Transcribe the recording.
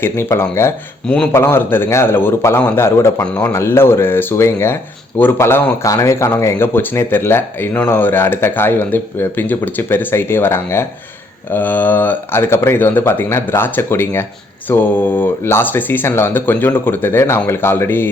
கிர்னி பழங்க. 3 பழம் இருந்ததுங்க. அதில் ஒரு பழம் வந்து அறுவடை பண்ணோம். நல்ல ஒரு சுவைங்க. ஒரு பழம் காணவே காணோங்க, எங்கே போச்சுன்னே தெரில. இன்னொன்று ஒரு அடுத்த காய் வந்து பிஞ்சு பிடிச்சி பெருசாகிட்டே வராங்க. அதுக்கப்புறம் இது வந்து பார்த்திங்கன்னா திராட்சை கொடிங்க. ஸோ லாஸ்ட்டு சீசனில் வந்து கொஞ்சோண்டு கொடுத்தது நான் உங்களுக்கு ஆல்ரெடி.